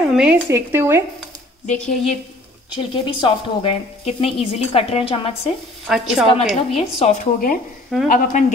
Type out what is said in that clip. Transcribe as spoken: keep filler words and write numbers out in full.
हमें सेकते हुए। देखिए ये छिलके भी सॉफ्ट हो गए, कितने इजीली कट रहे हैं चम्मच से। इसका अच्छा, ओके। मतलब ये सॉफ्ट हो गए। अब अपन।